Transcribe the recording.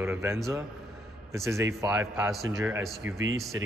Venza. This is a 5-passenger SUV sitting